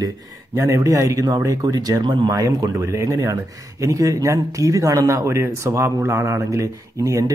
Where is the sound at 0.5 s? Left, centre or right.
Right.